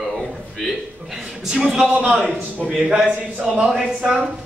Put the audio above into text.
Ongeveer. Misschien moeten we dat allemaal eventjes proberen. Ga eens eventjes allemaal recht staan.